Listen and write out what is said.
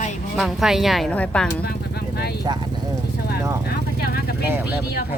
ບັ້ງໄຟໃຫຍ່เนาะให้ปัง บังไฟ จะนะ เออ พี่น้อง เอา เขาเจ้าหาก็เป็นปีเดียว